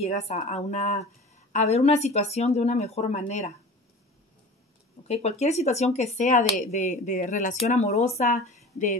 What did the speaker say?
Llegas a ver una situación de una mejor manera. ¿Okay? Cualquier situación que sea de relación amorosa, de